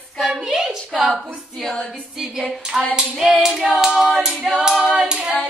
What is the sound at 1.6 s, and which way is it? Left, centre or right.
Music, centre.